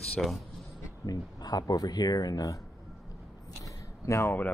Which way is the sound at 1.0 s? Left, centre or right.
Left.